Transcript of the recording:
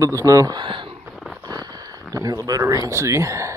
Bit of the snow. Down here a little better where you can see.